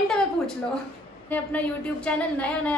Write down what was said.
में पूछ लो। मैंने अपना यूट्यूब चैनल नया नया।